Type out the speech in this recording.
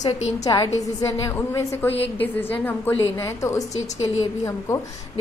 3-4 decision है, उनमें से कोई एक डिसीजन हमको लेना है, तो उस चीज़ के लिए भी हमको।